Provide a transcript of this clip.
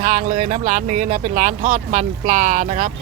ทางเลยนะร้านนี้นะเป็นร้านทอดมันปลานะครับ